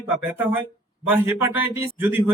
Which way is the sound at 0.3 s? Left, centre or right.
Centre.